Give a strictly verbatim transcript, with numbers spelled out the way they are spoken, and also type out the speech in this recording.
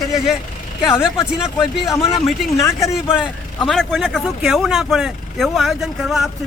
કરીએ છીએ કે હવે પછીના કોઈ બી અમારે મિટિંગ ના કરવી પડે, અમારે કોઈને કશું કહેવું ના પડે એવું આયોજન કરવા આપ.